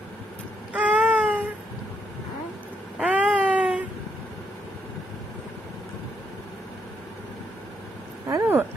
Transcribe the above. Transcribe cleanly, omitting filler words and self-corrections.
Anu.